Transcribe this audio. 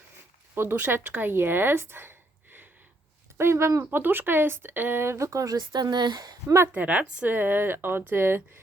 Poduszeczka jest. Powiem Wam, poduszka jest wykorzystany materac od